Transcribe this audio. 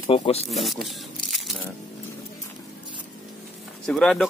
Focus na. Focus na. Sigurado.